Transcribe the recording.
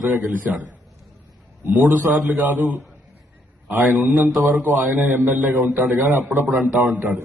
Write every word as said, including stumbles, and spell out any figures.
గెలిచాడు. మూడు సార్లు కాదు, ఆయన ఉన్నంత వరకు ఆయనే ఎమ్మెల్యేగా ఉంటాడు. కానీ అప్పుడప్పుడు అంటా ఉంటాడు.